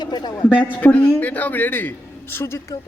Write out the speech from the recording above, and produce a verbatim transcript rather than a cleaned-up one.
Batch পরিয়ে। Ready. সুজিতকেও।